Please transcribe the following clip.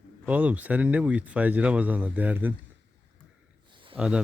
Oğlum senin ne bu itfaiyeci Ramazan'la derdin? Adam.